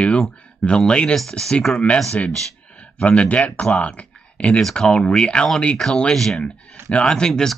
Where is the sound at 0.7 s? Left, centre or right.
Left.